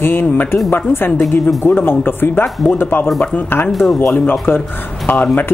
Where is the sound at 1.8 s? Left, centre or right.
Left.